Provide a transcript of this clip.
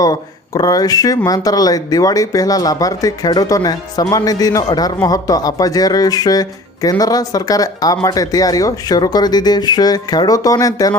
કૃષિ મંત્રાલય દિવાળી પહેલા લાભાર્થી ખેડૂતોને સન્માન નિધિનો 18મો હપ્તો આપવા જઈ રહ્યું છે. કેન્દ્ર સરકારે આ માટે તૈયારીઓ શરૂ કરી દીધી છે. ખેડૂતોને તેનો